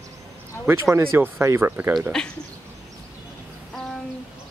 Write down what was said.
Which one is your favourite pagoda?